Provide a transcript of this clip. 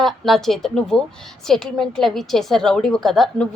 నా చేత నువ్వు సెటిల్మెంట్లు అవి చేసే రౌడీవు కదా నువ్వు.